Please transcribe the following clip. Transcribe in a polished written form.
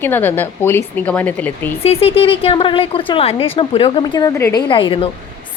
ക്കുന്നതെന്ന് police നിഗമനത്തിലെത്തി. CCTV ക്യാമറകളെക്കുറിച്ചുള്ള അന്വേഷണം പുരോഗമിക്കുന്നതിനിടയിലായിരുന്നു.